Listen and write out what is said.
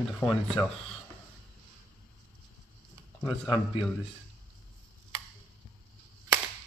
The phone itself. Let's unpeel this.